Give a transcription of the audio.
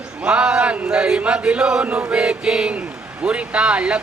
మా అందరి మదిలో నువ్వే కింగ్. ఉరితాళ్ళ.